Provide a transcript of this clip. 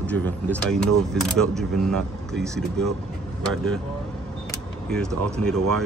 Driven. That's how you know if it's belt driven or not, because you see the belt right there. Here's the alternator wire.